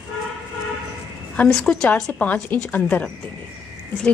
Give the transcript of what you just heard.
हम इसको 4 से 5 इंच अंदर रख देंगे, इसलिए।